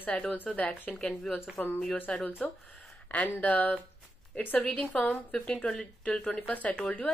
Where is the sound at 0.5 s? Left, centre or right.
Left.